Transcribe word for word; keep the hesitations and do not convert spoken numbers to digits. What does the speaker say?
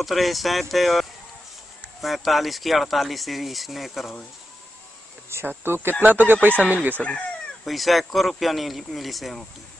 रहे सैंते और पैंतालीस की अड़तालीस इसने कर होए। अच्छा, तो कितना तो के पैसा मिल गए सभी? पैसा एक रुपया नहीं मिली से हमको।